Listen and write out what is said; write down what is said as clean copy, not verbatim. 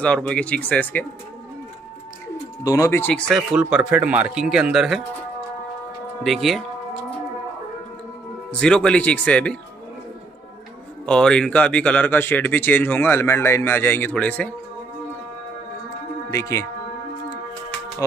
रुपये के चिक्स है इसके, दोनों भी चिक्स है, full perfect marking के अंदर है। देखिए जीरो कली चिक्स है अभी, और इनका अभी कलर का शेड भी चेंज होगा, अलमंड लाइन में आ जाएंगे थोड़े से। देखिए।